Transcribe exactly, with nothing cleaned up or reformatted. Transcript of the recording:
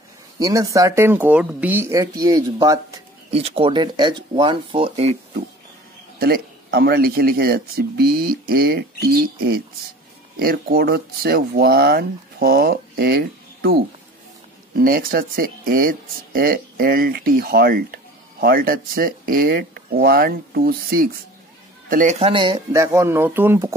In a certain code B A T H Bath is coded as one four eight two. তাহলে আমরা লিখে লিখে যাচ্ছি। B A T H এর code হচ্ছে one four eight two. Next হচ্ছে H A L T halt, halt হচ্ছে eight one two six. তাহলে এখানে দেখো নতুন।